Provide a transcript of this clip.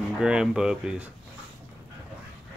Grand puppies.